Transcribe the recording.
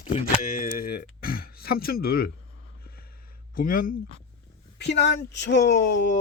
또 이제 삼촌들 보면 피난처.